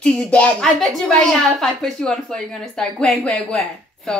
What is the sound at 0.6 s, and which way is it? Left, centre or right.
A woman's voice, centre.